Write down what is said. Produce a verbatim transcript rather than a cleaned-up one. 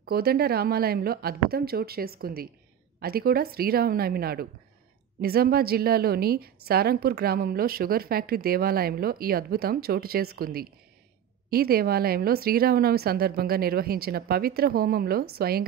కోదండ రామాలయంలో అద్భుతం చోటు చేసుకుంది. అది కూడా శ్రీరామనవమి నాడు. నిజామాబాద్ జిల్లాలోని సారంగపూర్ గ్రామంలో షుగర్ ఫ్యాక్టరీ దేవాలయంలో ఈ అద్భుతం చోటు చేసుకుంది. ఈ దేవాలయంలో శ్రీరామనవమి సందర్భంగా నిర్వహించిన పవిత్ర హోమంలో స్వయంగా.